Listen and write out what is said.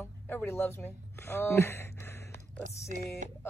Everybody loves me. Let's see.